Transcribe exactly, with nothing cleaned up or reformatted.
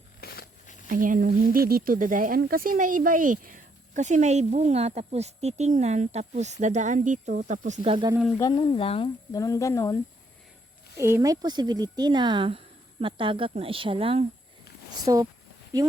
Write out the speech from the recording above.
Ayan, oh, hindi dito dadaan. Kasi may iba eh. Kasi may bunga, tapos titingnan, tapos dadaan dito, tapos gaganon-ganon lang, ganon-ganon. Eh, may possibility na matagak na siya lang. So, yung